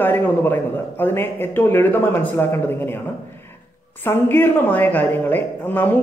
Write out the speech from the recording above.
കാര്യങ്ങളെന്ന് പറയുന്നത് അതിനെ ഏറ്റവും ലളിതമായി മനസ്സിലാക്കേണ്ടത് ഇങ്ങനെയാണ്. സങ്കീർണമായ കാര്യങ്ങളെ നമുക്ക്